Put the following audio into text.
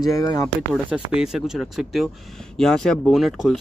जाएगा। यहाँ पे थोड़ा सा स्पेस है, कुछ रख सकते हो। यहाँ से आप बोनट खोल।